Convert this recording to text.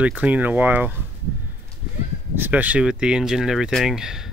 Really clean in a while, especially with the engine and everything.